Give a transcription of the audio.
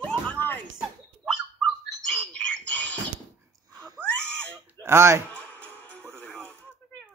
Rồi.